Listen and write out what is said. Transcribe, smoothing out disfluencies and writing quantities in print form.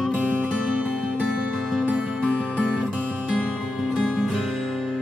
(no speech)